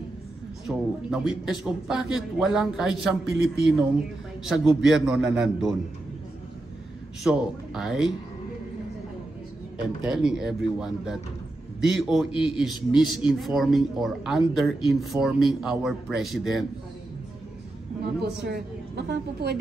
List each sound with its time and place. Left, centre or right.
0.7 s speech: centre
7.2 s speech: centre
10.0 s speech: centre
18.2 s a woman's voice: right